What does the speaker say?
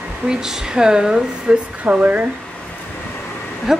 We chose this color. I hope